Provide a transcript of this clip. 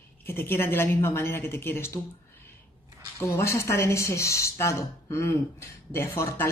Que te quieran de la misma manera que te quieres tú. Como vas a estar en ese estado de fortaleza.